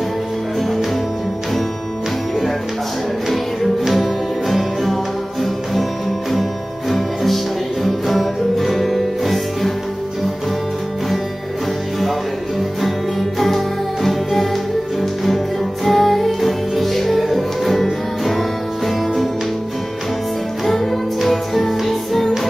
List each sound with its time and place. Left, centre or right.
3.9 s music: centre
7.8 s music: centre
14.0 s music: centre
20.6 s music: centre